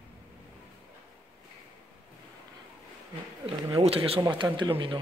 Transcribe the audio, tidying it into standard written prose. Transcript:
Lo que me gusta es que son bastante luminosos.